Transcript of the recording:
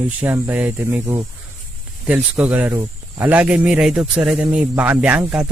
విషయంపై అయితే మీకు తెలుసుకోగలరు. అలాగే మీరైతే ఒకసారి అయితే మీ బ్యాంక్ ఖాతా.